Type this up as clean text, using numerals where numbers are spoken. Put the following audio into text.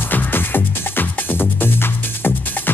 (no speech)